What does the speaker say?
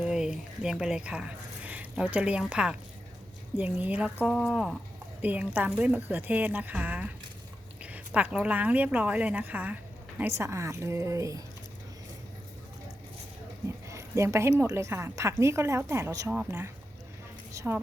ยเรียงไปเลยค่ะ เราจะเรียงผัก อย่างนี้แล้วก็เรียงตามด้วยมะเขือเทศนะคะ ผักเราล้างเรียบร้อยเลยนะคะ ให้สะอาดเลย เนี่ยเรียงไปให้หมดเลยค่ะ ผักนี่ก็แล้วแต่เราชอบนะ ชอบ